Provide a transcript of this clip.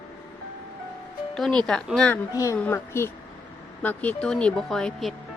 ตัวนี้ก็งามแฮง หมากพริก หมากพริกตัวนี้บ่ค่อยเผ็ด